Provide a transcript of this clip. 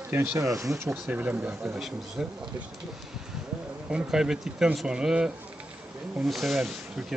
Gençler arasında çok sevilen bir arkadaşımızdı. Onu kaybettikten sonra onu seven Türkiye.